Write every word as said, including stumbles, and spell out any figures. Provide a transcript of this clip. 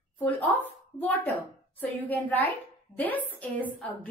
full of water. So you can write, this is a